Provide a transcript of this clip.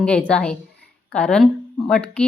घ्यायचं आहे, कारण मटकी.